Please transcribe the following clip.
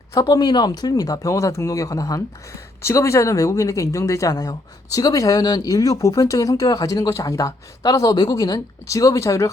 사법인이라고 하면 틀립니다. 변호사 등록에 관한 한. 직업의 자유는 외국인에게 인정되지 않아요. 직업의 자유는 인류 보편적인 성격을 가지는 것이 아니다. 따라서 외국인은 직업의 자유를